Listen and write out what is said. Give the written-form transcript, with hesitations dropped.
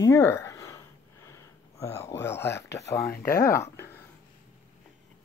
Here? Well, we'll have to find out.